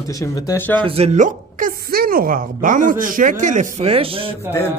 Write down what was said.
99. שזה לא כזה נורא, 400 שקל הפרש. הבדל.